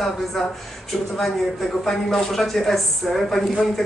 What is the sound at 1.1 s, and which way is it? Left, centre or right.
A woman's voice, centre.